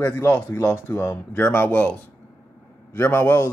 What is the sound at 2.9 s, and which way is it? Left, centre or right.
Speech, left.